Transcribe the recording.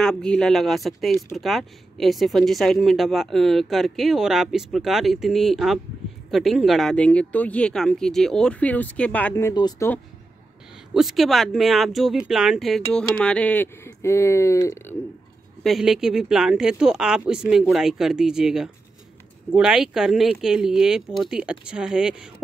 आप गीला लगा सकते हैं इस प्रकार, ऐसे फंजीसाइड में दबा करके, और आप इस प्रकार इतनी आप कटिंग गड़ा देंगे। तो ये काम कीजिए। और फिर उसके बाद में दोस्तों, उसके बाद में आप जो भी प्लांट है, जो हमारे पहले के भी प्लांट है, तो आप इसमें गुड़ाई कर दीजिएगा। गुड़ाई करने के लिए बहुत ही अच्छा है।